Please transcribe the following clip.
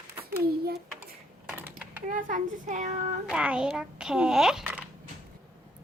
일어서 앉으세요. 자, 이렇게.